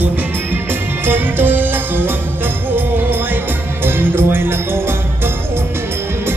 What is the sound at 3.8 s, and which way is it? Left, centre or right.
Music, right.